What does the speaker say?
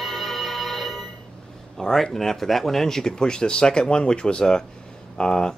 All right, and after that one ends, you can push the second one, which was a